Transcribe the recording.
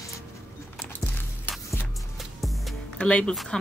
The labels come